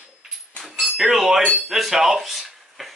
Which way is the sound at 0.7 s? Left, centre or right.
Centre.